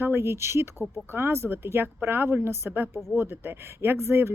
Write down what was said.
Їй чітко показувати, як правильно себе поводити, як заявляти.